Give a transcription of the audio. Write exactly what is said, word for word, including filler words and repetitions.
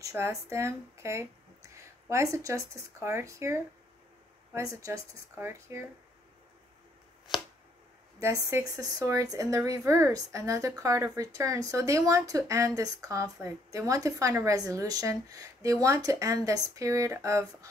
Trust them, okay? Why is the Justice card here? Why is the Justice card here? The Six of Swords in the reverse, another card of return. So they want to end this conflict. They want to find a resolution. They want to end this period of